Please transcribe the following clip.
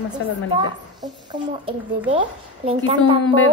Muestra las manitas. Es como el bebé, le encanta. Un bebé.